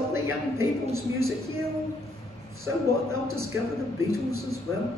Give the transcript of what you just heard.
The young people's music, yeah, well, so what? They'll discover the Beatles as well.